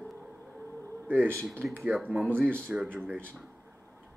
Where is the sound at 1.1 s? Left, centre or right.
Right.